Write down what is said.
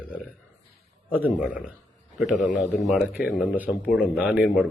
ಇದ್ದಾರೆ, ಅದನ್ನು ಮಾಡೋಣ, ಬೆಟರ್ ಅಲ್ಲ. ಅದನ್ನು ಮಾಡೋಕ್ಕೆ ನನ್ನ ಸಂಪೂರ್ಣ ನಾನೇನು ಮಾಡಬೇಕು.